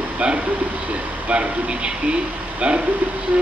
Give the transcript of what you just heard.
Pardubice, Pardubičky, Pardubice.